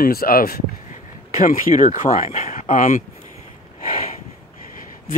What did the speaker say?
Of computer crime.